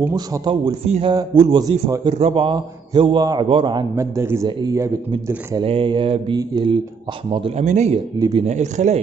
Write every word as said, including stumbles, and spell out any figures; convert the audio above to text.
ومش هطول فيها. والوظيفة الرابعة هو عبارة عن مادة غذائية بتمد الخلايا بالأحماض الأمينية لبناء الخلايا.